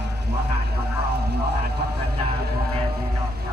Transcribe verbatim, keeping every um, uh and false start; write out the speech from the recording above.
หัวหาดของเราหัวหาดพัฒนาพ่อแม่พี่น้อง.